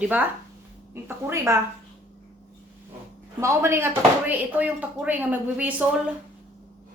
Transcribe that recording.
Di ba? Yung takuri ba? Oh. Mao man ni nga takuri, ito yung takuri nga magwiwisol.